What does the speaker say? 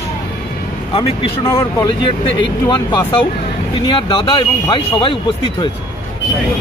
আমি Krishnanagar কলেজিয়েটে 81 pass out. তিনি আর দাদা এবং ভাই সবাই উপস্থিত হয়েছে।